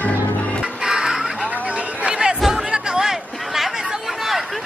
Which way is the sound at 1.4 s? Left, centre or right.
Right.